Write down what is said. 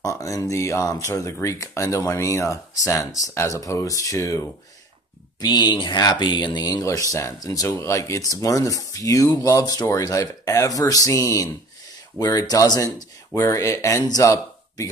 In the sort of the Greek endymion sense, as opposed to being happy in the English sense. And so, like, it's one of the few love stories I've ever seen where it ends up